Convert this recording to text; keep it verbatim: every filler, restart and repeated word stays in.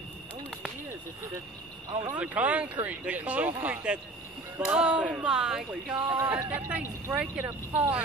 Oh, it is. It's the Oh, it's the concrete The getting so hot. concrete that's Oh my Holy God, that thing's breaking apart.